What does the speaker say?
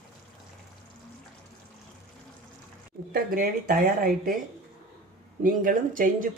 முட்டை கிரேவி தயாராகிட்டு நீங்களும் செஞ்சு.